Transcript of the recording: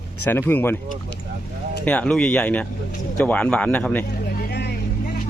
ใส่น้ำผึ้งบ่เนี่ย เนี่ยลูกใหญ่ๆเนี่ยจะหวานหวานๆนะครับเนี่ย